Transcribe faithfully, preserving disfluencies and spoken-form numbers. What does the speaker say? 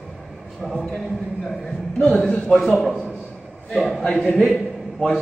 So how can you bring the end? No, no, this is Poisson process. So Yeah. I generate Poisson.